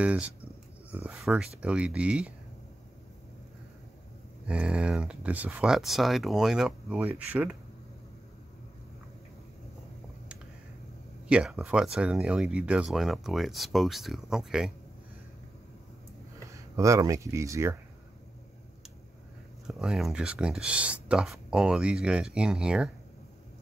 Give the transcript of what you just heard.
Is the first LED. And does the flat side line up the way it should? Yeah, the flat side on the LED does line up the way it's supposed to. Okay. Well, that'll make it easier. So I am just going to stuff all of these guys in here.